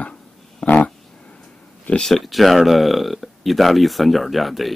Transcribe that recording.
啊，这样的意大利三脚架得。